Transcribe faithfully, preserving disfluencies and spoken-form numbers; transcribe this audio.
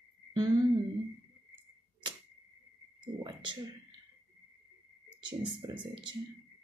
Mm. Watcher. cincisprezece.